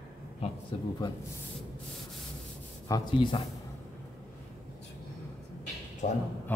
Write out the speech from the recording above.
好，这部分，好，继续上。船。